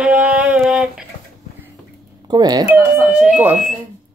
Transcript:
Come here. That's not a Go on.